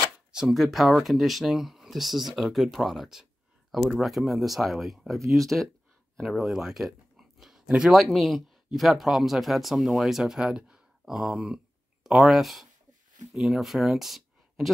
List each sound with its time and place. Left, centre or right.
0.3 s speech: centre
7.9 s speech: centre